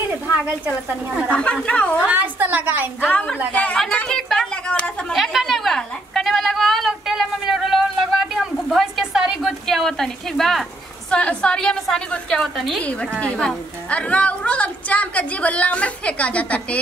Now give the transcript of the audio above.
भागल चलतनी हमरा। आज तो लगाइम, जरूर लगाइम। अच्छा ठीक बा। लगावला सब। ए कने हुआ कने वाला लगवाओ लोग तेल मम्मी लोग लगवा दी, हम भैंस के सारी गोद के आवतनी, ठीक बा? सरिया में सारी गोद के आवतनी। ठीक बा, ठीक बा। और राउरो एकदम चाम के जीभ लामे फेंका जाता।